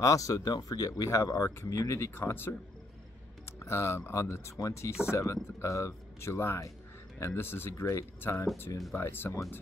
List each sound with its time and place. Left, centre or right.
0.0 s speech: left